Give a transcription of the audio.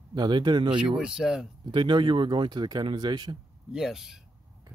Now, they didn't know you were. Did they know you were going to the canonization? Yes.